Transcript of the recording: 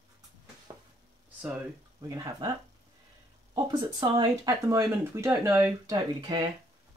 So we're going to have that. Opposite side, at the moment, we don't know, don't really care.